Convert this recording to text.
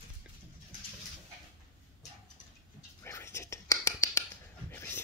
Where is it? Where is it?